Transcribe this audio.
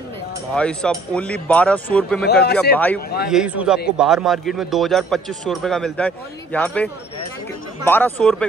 भाई साहब ओनली 1200 रुपये में कर दिया भाई। यही शूज़ आपको बाहर मार्केट में 2000-2500 रुपये का मिलता है, यहाँ पे 1200 रुपये।